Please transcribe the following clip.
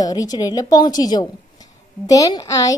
Reached એટલે પહોંચી જવું. Then I